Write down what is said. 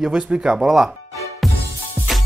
E eu vou explicar, bora lá!